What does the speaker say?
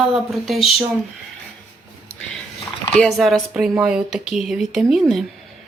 Про те, що я зараз приймаю такі вітаміни.